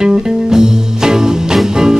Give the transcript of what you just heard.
(no speech)